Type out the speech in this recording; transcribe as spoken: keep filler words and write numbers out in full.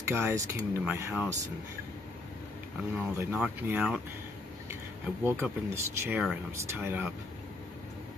Guys came into my house and I don't know, they knocked me out. I woke up in this chair and I was tied up.